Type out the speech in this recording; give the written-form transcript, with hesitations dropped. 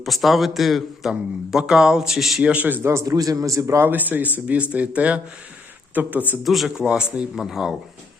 Поставити там бокал чи ще щось, да, з друзями зібралися і собі стоїте. Тобто це дуже класний мангал.